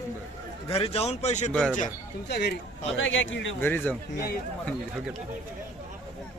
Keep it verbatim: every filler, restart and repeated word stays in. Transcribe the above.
घरी जाऊन पैसे तुमच्या. बरं बरं तुमच्या घरी. घरी जाऊन. हो.